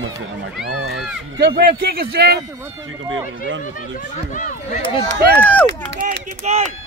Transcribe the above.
With it. I'm like, oh, Go for kick us, James. She's gonna be able to run with the loose shoe. Good. Keep going, keep going.